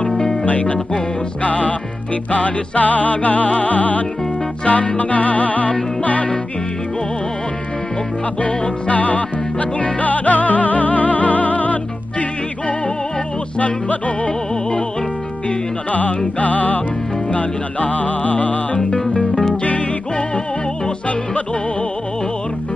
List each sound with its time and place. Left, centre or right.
0.1 s music: centre
0.5 s music: left
8.8 s music: left
15.9 s music: left
17.3 s music: left
18.8 s music: centre
19.6 s music: left